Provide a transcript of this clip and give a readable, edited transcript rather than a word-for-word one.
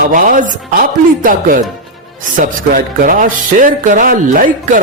आवाज आपली ताकद. सबस्क्राईब करा, शेअर करा, लाईक करा.